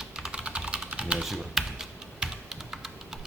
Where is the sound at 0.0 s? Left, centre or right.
Centre.